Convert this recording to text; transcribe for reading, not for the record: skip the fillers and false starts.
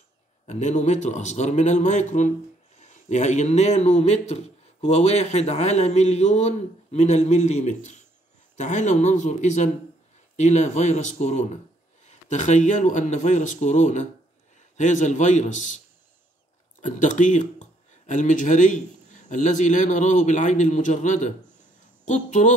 النانومتر أصغر من المايكرون، يعني النانومتر هو 1 على مليون من المليمتر. تعالوا ننظر إذن إلى فيروس كورونا. تخيلوا أن فيروس كورونا، هذا الفيروس الدقيق المجهري الذي لا نراه بالعين المجردة، قطرة.